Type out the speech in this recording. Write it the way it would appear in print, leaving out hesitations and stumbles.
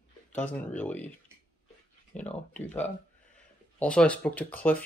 Doesn't really, you know, do that. Also, I spoke to Cliff.